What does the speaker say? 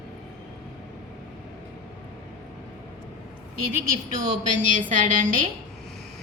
ఇది gift open చేశాడండి.